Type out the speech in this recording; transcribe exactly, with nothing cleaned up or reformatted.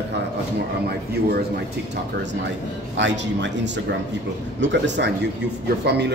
As more are my viewers, my TikTokers, my I G, my Instagram people. Look at the sign. You, you, you're familiar.